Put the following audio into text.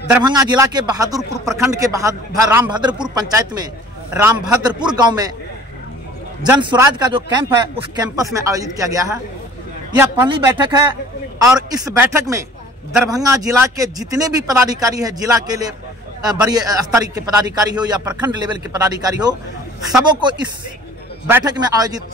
दरभंगा जिला के बहादुरपुर प्रखंड के रामभद्रपुर पंचायत में रामभद्रपुर गांव में जन स्वराज का जो कैंप है उस कैंपस में आयोजित किया गया है। यह पहली बैठक है और इस बैठक में दरभंगा जिला के जितने भी पदाधिकारी हैं, जिला के लिए बड़ी स्तर के पदाधिकारी हो या प्रखंड लेवल के पदाधिकारी हो, सबों को इस बैठक में आयोजित।